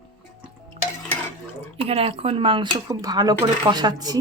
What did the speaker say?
এখানে এখন মাংস খুব ভালো করে কষাচ্ছি।